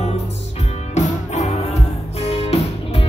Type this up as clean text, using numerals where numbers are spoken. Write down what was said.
My eyes.